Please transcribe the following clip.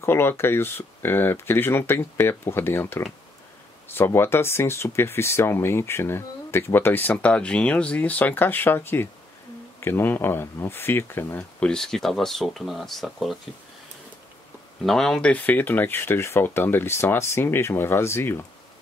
Coloca isso, porque eles não têm pé por dentro. Só bota assim superficialmente, né? Tem que botar eles sentadinhos e só encaixar aqui. Porque não, ó, não fica, né? Por isso que tava solto na sacola aqui. Não é um defeito, né, que esteja faltando, eles são assim mesmo, é vazio.